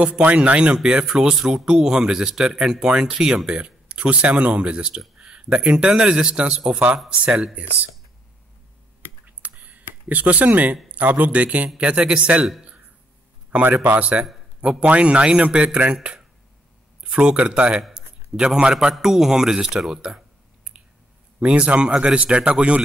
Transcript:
Of 0.9 ampere flows through 2 ohm resistor and 0.3 ampere through 7 ohm resistor. The internal resistance of a cell is. इस question में आप लोग देखें, कहता है कि सेल हमारे पास है, वो 0.9 ampere current flow करता है जब हमारे पास 2 ओम रेजिस्टर होता है। मींस हम अगर इस डाटा को यूं